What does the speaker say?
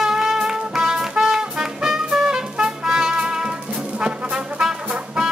(no speech)